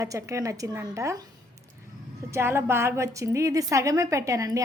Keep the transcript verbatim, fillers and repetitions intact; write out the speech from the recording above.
చక్కగా నచ్చిందంట. సో చాలా బాగా వచ్చింది. ఇది సగమే పెట్టానండి.